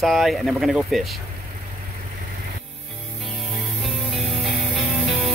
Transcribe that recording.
And then we're gonna go fish.